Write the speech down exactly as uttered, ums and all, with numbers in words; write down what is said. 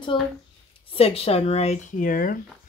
Little section right here.